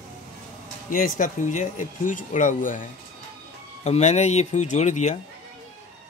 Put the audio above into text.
यह इसका फ्यूज है, ये फ्यूज उड़ा हुआ है। अब मैंने ये फ्यूज जोड़ दिया।